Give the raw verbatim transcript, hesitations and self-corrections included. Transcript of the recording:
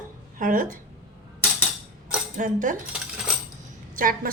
हळद, नंतर चाट.